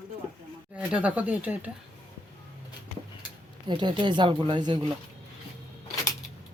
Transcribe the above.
এটা দেখো তো, এটা এটা এটা এটা এই জালগুলো, এই যেগুলো।